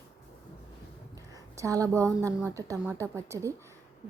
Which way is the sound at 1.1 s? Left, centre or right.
Centre.